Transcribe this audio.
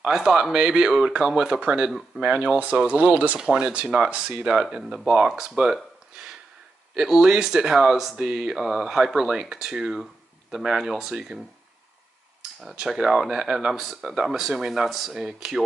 I thought maybe it would come with a printed manual, so I was a little disappointed to not see that in the box, but at least it has the hyperlink to the manual so you can check it out, and I'm assuming that's a